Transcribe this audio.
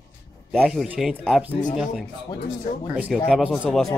That actually would have changed absolutely nothing. Let's go. Counterblast 1, soul blast 1.